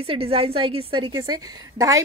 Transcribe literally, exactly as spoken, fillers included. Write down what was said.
से डिजाइन आएगी इस तरीके से ढाई।